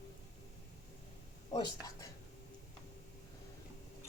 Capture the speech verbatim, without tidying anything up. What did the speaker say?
Ось так.